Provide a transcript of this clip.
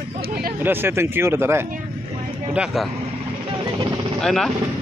Udah saya thank you udah tarik. Udah kah? Ayo nah.